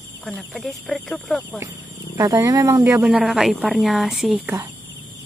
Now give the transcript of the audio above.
Kenapa dia seperti itu perlakuan? Katanya memang dia benar kakak iparnya si Ika.